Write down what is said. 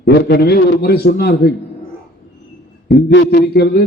ஏற்கனவே ஒரு முறை சொன்னார்கள், இந்தியை திணிக்கிறது.